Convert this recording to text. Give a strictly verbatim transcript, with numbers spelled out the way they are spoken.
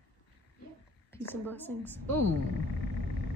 Peace and blessings. Ooh.